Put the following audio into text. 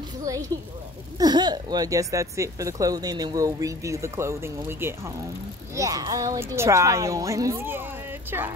Plain ones. Well, I guess that's it for the clothing. Then we'll review the clothing when we get home. Yeah, I will do a try-ons. Yeah, try.